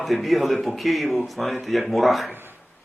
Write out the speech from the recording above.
Бігали по Києву, знаєте, як мурахи.